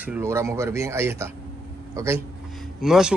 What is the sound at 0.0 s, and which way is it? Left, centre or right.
A man's voice, centre.